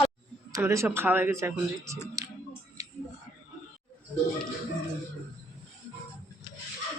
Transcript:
আমাদের সব খাওয়া হয়ে গেছে, এখন দিচ্ছি।